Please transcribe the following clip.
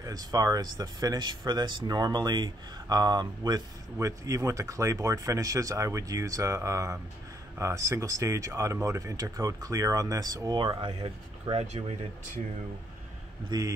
As far as the finish for this, normally even with the clayboard finishes, I would use a single stage automotive intercoat clear on this, or I had graduated to the